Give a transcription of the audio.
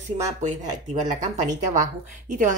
Puedes activar la campanita abajo y te van